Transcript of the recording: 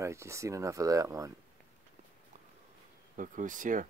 Alright, you've seen enough of that one. Look who's here.